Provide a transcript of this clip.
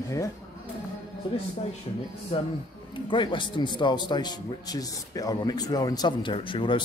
Here. So this station, it's Great Western style station, which is a bit ironic because we are in Southern Territory, although